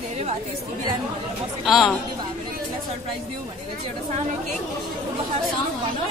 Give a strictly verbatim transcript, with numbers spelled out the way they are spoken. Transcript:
धेरै भएको थियो यस्तो बिरामी भनेर बसेको, अँ। त्यो भएर उसलाई सरप्राइज दिउँ भनेर चाहिँ एउटा सानो केक उपहार स्वरूप भनौँ।